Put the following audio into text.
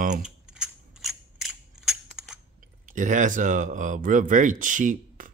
It has a real very cheap.